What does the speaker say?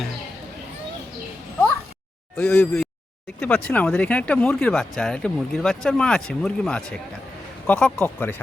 ওই ওই ওই দেখতে পাচ্ছেন আমাদের এখানে একটা মুরগির বাচ্চা, একটা মুরগির বাচ্চার মা আছে, মুরগি মা আছে একটা, কক কক করে।